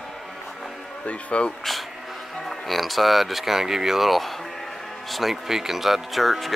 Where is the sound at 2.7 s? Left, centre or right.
Centre.